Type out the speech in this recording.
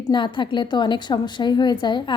না থাকলে তো অনেক সমস্যাই হয়ে যায়।